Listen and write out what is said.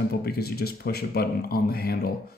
Simple because you just push a button on the handle.